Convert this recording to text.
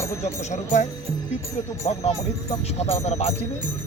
সর্বযজ্ঞ স্বরূপায় পিতৃতুভ্যং নমনিত্যং সদারদার বাচিনে।